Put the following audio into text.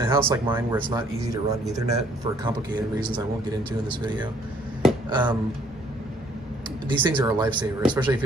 A house like mine where it's not easy to run Ethernet for complicated reasons I won't get into in this video, these things are a lifesaver, especially if